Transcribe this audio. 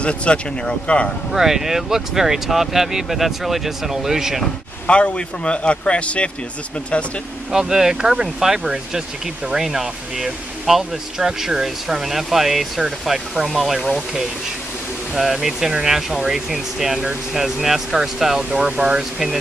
It's such a narrow car. Right, it looks very top-heavy, but that's really just an illusion. How are we from a crash safety? Has this been tested? Well, the carbon fiber is just to keep the rain off of you. All the structure is from an FIA certified chromoly roll cage. Meets international racing standards, has NASCAR-style door bars, pinned